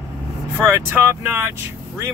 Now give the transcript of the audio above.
For a top-notch